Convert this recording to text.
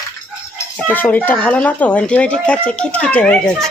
একটু শরীরটা ভালো না তো, অ্যান্টিবায়োটিক খাচ্ছে, খিটখিটে হয়ে গেছে।